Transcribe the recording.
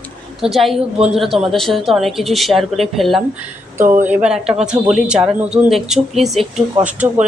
তো যাই হোক বন্ধুরা, তোমাদের সাথে তো অনেক কিছু শেয়ার করে ফেললাম। তো এবার একটা কথা বলি, যারা নতুন দেখছো প্লিজ একটু কষ্ট করে।